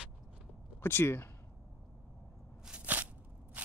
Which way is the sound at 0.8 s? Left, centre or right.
Left.